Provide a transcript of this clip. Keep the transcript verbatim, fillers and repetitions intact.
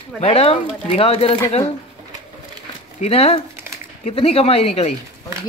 Madam दिखाओ जरा शकल। टीना कितनी कमाई निकली?